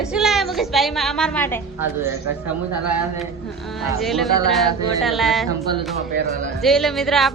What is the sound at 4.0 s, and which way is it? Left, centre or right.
A woman's voice, centre.